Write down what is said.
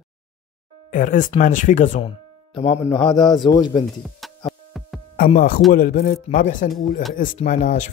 Er ist mein Schwiegersohn. تمام، انه هذا زوج بنتي. اما أخوها للبنت ما بيحسن يقول er ist meine.